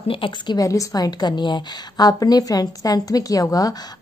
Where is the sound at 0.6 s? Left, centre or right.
Left.